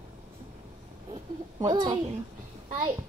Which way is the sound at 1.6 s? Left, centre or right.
Centre.